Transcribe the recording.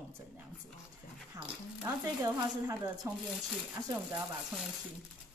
整这样子。好，然后这个的话是它的充电器啊，所以我们都要把充电器。